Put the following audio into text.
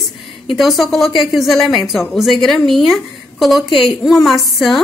Então, eu só coloquei aqui os elementos, ó. Usei graminha, coloquei uma maçã.